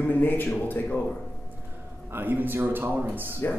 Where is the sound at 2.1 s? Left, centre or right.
Right.